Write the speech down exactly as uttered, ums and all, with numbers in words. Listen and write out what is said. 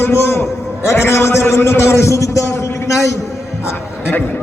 বলবো, এখানে আমাদের অন্য কারোর সুযোগ দেওয়ার সুযোগ নাই। আ- এক মিনিট।